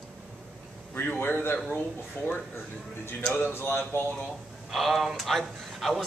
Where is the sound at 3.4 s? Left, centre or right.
Left.